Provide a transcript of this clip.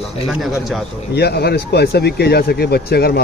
अल्लाह ने अगर चाहा तो। या अगर इसको ऐसा भी किया जा सके, बच्चे अगर।